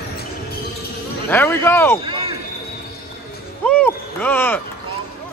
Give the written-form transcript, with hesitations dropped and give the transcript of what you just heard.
There we go. Woo, good.